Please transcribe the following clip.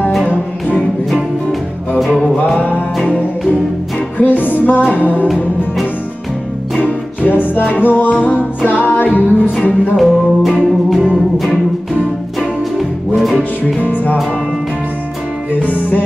Am dreaming of a white Christmas, just like the ones I used to know, where the treetops glisten.